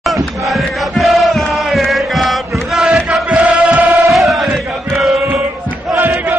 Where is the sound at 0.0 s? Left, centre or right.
Centre.